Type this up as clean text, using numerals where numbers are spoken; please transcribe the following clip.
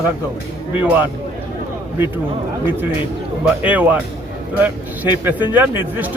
থাকতো B1, B2, B3 বা A1। সেই প্যাসেঞ্জার নির্দিষ্ট।